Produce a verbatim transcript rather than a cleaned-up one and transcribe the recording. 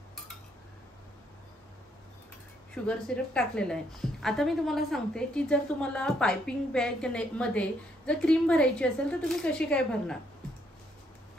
Sugar syrup टाकलेला आहे. आता मी तुम्हाला सांगते की जर तुम्हाला पायपिंग बॅग मध्ये जर क्रीम भरायची असेल तर तुम्ही कशी काय भरणार.